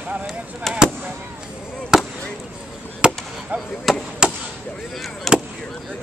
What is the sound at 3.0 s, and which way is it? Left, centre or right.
Chop, centre.